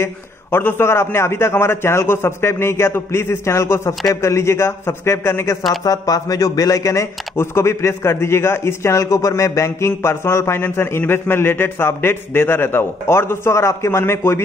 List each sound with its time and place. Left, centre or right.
0.0 s speech: left
5.9 s speech: left